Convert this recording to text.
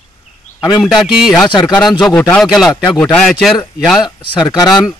आमी म्हणटा की ह्या सरकारान जो घोटाळो केला त्या घोटाळ्याचेर ह्या सरकारान।